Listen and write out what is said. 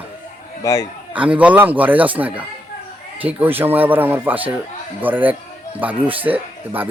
ভাই। আমি বললাম ঘরে যাস না কা। ঠিক ওই সময় আবার আমার পাশের ঘরের এক ভাবি উঠছে, ভাবি।